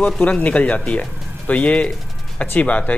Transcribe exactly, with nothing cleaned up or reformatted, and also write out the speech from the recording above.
वो तुरंत निकल जाती है, तो ये अच्छी बात है।